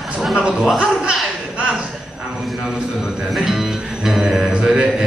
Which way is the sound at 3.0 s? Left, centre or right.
Centre.